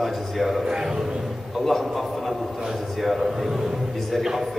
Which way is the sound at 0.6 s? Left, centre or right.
Centre.